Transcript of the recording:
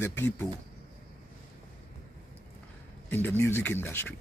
The people in the music industry.